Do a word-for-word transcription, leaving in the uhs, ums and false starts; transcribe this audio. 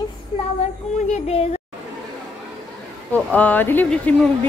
इस फ्लावर को मुझे देगा। तो रिलीफ डिस्ट्रिक्ट में भी।